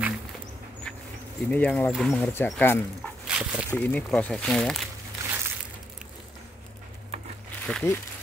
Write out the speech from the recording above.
Ini yang lagi mengerjakan, seperti ini prosesnya ya. Jadi.